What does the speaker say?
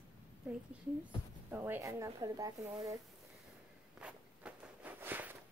Nike shoes. Oh wait, I'm gonna put it back in order.